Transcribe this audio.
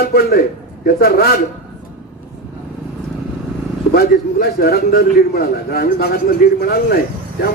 पडलंय त्याचा राग सुभाष देशमुखला शहरातनं लीड मिळाला, ग्रामीण भागातनं लीड मिळालं नाही.